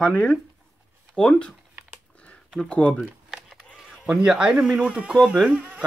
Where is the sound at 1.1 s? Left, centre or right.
Centre.